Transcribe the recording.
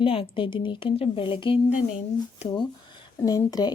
ಹಾಕ್ತಾಯಿದ್ದೀನಿ, ಏಕೆಂದರೆ ಬೆಳಗ್ಗೆಯಿಂದ ನೆಂತರೆ.